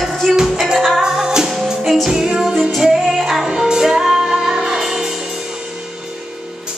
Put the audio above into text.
You and I until the day I die.